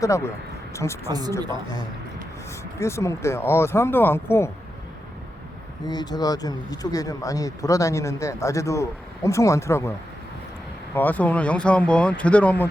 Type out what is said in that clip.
하더라고요. 장식품 맞습니다. 제빵. 예. PS 몽떼. 사람도 많고, 이 제가 좀 이쪽에 좀 많이 돌아다니는데 낮에도 엄청 많더라고요. 와서 오늘 영상 한번 제대로 한번.